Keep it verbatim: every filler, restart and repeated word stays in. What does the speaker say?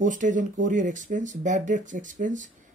Postage and courier expense, bad debts expense.